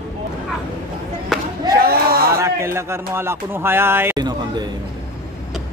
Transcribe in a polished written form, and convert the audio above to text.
පාරක් එල්ල කරනවා ලකුණු 6යි. වෙනවා පන්දු යැවීමට.